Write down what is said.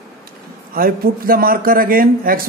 I put the marker again, x.